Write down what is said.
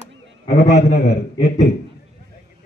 அகபாத் நகர் 8.